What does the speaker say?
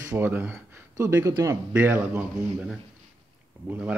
Foda. Tudo bem que eu tenho uma bela de uma bunda, né? Uma bunda maravilhosa.